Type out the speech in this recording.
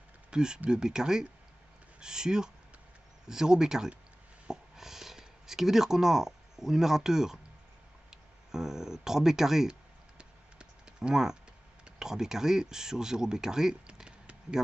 plus 2b carré sur 0b carré. Bon. Ce qui veut dire qu'on a au numérateur 3b carré moins 3b carré sur 0b carré égale.